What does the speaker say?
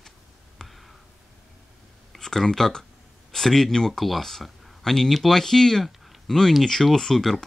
Скажем так, среднего класса. Они неплохие, но и ничего супер.